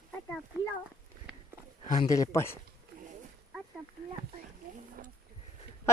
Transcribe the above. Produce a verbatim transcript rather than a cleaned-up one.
Ándele pues.